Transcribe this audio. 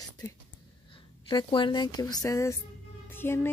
Recuerden que ustedes tienen.